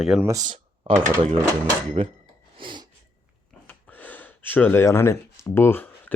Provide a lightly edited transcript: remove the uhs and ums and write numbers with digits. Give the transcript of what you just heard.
Gelmez. Arkada gördüğünüz gibi. Şöyle yani hani bu.